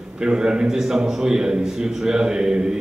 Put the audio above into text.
Pero realmente estamos hoy a 18 ya de